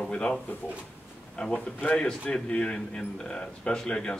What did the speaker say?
Without the ball. And what the players did here, especially against